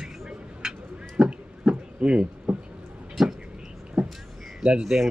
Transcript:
That's damn